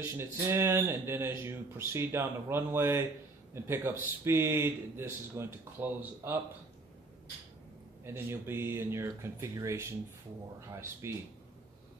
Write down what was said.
It's in, and then as you proceed down the runway and pick up speed, this is going to close up, and then you'll be in your configuration for high speed.